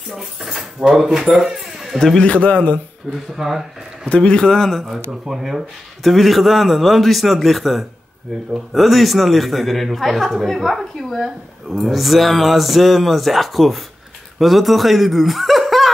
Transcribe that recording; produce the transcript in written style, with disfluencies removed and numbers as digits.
We houden contact. Wat hebben jullie gedaan dan? Rustig aan. Wat hebben jullie gedaan dan? Hou je telefoon heel. Wat hebben jullie gedaan dan? Waarom doe je snel het licht uit? Nee toch? Wat doe je snel het licht uit? Niet iedereen hoeft alles te Hij gaat toch weer weten. barbecuen? Zeg maar, zeg maar, zeg. Wat gaan jullie doen?